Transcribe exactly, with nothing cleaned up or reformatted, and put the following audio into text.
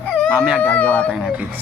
Mamaya gagawa tayo ng pizza.